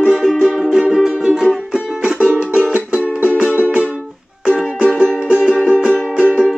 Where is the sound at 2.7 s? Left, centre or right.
Right.